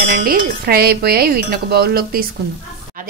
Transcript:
అండి, ఫ్రై అయిపోయాయి. వీటిని ఒక బౌల్లోకి తీసుకుందాం.